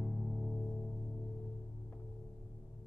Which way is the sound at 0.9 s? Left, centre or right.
Left.